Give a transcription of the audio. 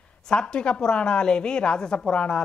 సాత్విక పురాణాలేవి, రాజస పురాణాలు.